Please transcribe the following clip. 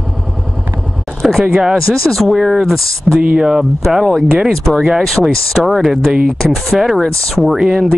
Okay, guys, this is where the Battle at Gettysburg actually started. The Confederates were in